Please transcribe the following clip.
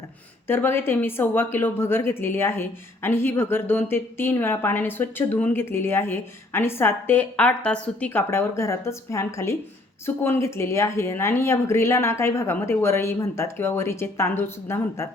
तर बघा, इथे मी 1.25 किलो भगर घेतलेली आहे आणि ही भगर 2 ते 3 वेळा पाण्याने स्वच्छ धुवून घेतलेली आहे आणि 7 ते 8 तास सुती कापडावर घरातच फॅनखाली सुकवून घेतलेली आहे. आणि या भगरीला ना काही भागामध्ये वरई म्हणतात किंवा वरीचे तांदूळसुद्धा म्हणतात.